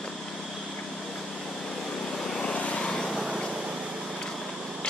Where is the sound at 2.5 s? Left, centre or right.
Left.